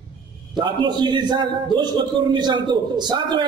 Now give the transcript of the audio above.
तर आत्मस्तुतीचा दोष पत्करून मी सांगतो, 7 वेळा.